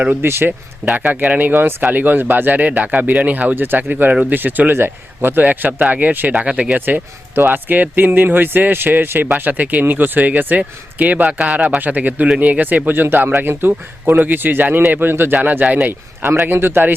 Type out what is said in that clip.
উদ্দেশ্যে ঢাকা কেরানীগঞ্জ কালীগঞ্জ বাজারে ঢাকা বিরিয়ানি হাউজে চাকরি করার উদ্দেশ্যে চলে যায়। গত এক সপ্তাহ আগে সে ঢাকাতে গেছে। তো আজকে 3 দিন হয়েছে সে সেই বাসা থেকে নিখোঁজ হয়ে গেছে। কে বা কাহারা বাসা থেকে তুলে নিয়ে গেছে এ পর্যন্ত আমরা কিন্তু কোনো কিছুই জানি না, এ পর্যন্ত জানা যায় নাই। আমরা কিন্তু তার